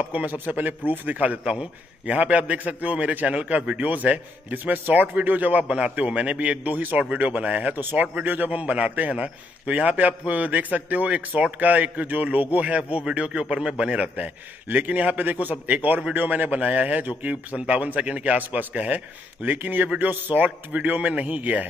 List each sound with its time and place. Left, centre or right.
0.0 s a man's voice: right
7.8 s a man's voice: right